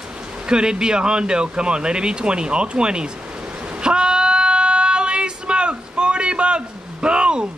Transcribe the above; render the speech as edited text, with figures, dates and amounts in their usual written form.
Could it be a hundo? Come on, let it be 20, all 20s. Holy smokes, 40 bucks, boom!